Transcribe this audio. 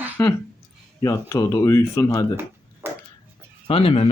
Hı. Yattı o da uyusun hadi. Hani meme?